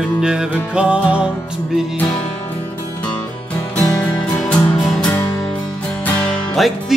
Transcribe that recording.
Never called to me. Like the